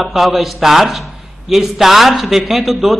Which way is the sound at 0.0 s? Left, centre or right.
Centre.